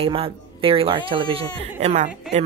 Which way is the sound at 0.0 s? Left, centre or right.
Right.